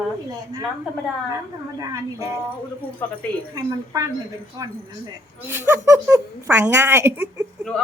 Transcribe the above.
นี่แหละ น้ำธรรมดา น้ำธรรมดานี่แหละ อ๋ออุณหภูมิปกติ ให้มันปั้นให้เป็นก้อนอย่างนั้นแหละ ฟังง่าย หนู